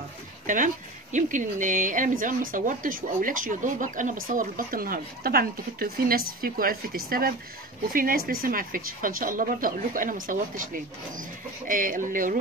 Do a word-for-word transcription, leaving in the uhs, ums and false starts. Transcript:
تمام. يمكن أنا من زمان ما صورتش واقولكش يا دوبك أنا بصور البط النهارده. طبعا انتوا كنتوا في ناس فيكم عرفت السبب وفي ناس لسه ما عرفتش، فان شاء الله برضه أقول لكم أنا ما صورتش ليه. آه.